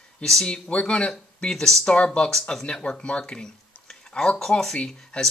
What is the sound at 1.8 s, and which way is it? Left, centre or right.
Speech, left.